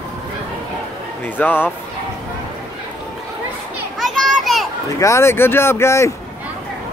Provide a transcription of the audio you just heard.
And he's off. I got it. You got it? Good job, guy.